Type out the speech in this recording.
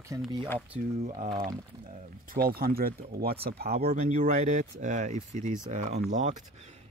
Can be up to 1200 watts of power when you ride it, if it is unlocked.